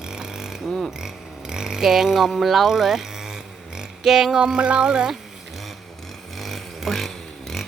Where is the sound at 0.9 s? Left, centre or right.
Centre.